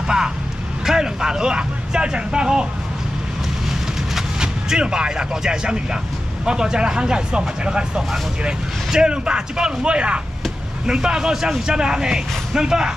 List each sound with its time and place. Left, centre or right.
0.8 s speech: centre
4.1 s speech: centre